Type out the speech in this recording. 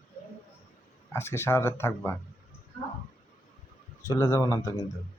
আজকে সারা রাত থাকবা, চলে যাবো না তো কিন্তু।